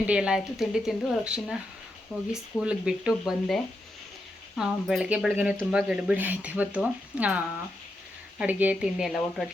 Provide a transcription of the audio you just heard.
ತಿಂಡಿ ಎಲ್ಲ ಆಯಿತು. ತಿಂಡಿ ತಿಂದು ರಕ್ಷಿನ ಹೋಗಿ ಸ್ಕೂಲಿಗೆ ಬಿಟ್ಟು ಬಂದೆ. ಬೆಳಗ್ಗೆ ಬೆಳಗ್ಗೆನೇ ತುಂಬ ಗಡಿಬಿಡಿ ಆಯ್ತು ಇವತ್ತು. ಅಡುಗೆ ತಿಂಡಿ ಎಲ್ಲ ಒಟ್ಟೊಟ್ಟಿಗೆ.